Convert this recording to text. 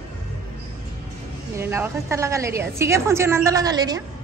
Miren, abajo está la galería. ¿Sigue funcionando la galería?